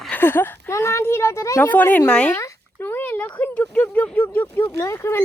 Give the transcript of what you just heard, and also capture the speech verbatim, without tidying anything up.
นานๆทีเราจะได้ น้องโฟนเห็นไหม หนูเห็นแล้วขึ้นยุบยุบยุบยุบยุบยุบเลยคือมัน